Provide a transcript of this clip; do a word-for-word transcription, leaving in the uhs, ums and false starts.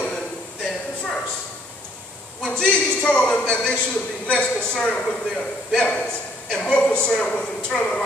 Than the first. When Jesus told them that they should be less concerned with their bellies and more concerned with eternal life,